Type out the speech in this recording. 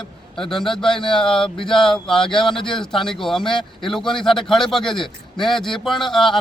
ધનરાજભાઈ ને બીજા આગેવાનો જે સ્થાનિકો, અમે એ લોકોની સાથે ખડે પગે છે ને જે પણ.